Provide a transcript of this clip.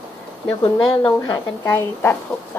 เดี๋ยวคุณแม่ลงหากรรไกรตัดผมก่อน